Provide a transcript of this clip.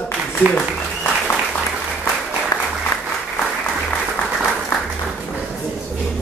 Sidaas.